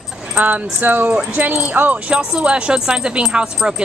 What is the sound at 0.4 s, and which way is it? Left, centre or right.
Speech, right.